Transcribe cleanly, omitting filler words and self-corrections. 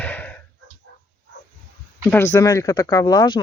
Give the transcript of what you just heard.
Бач, земелька така влажна.